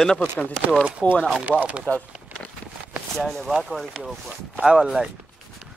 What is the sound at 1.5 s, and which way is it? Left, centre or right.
Speech, centre.